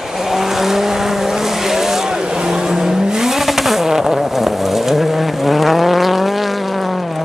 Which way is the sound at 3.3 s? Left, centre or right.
Centre.